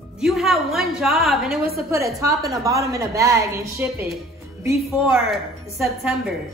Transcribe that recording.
You had one job and it was to put a top and a bottom in a bag and ship it before September.